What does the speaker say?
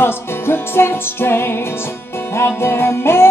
Crooks and straights have their.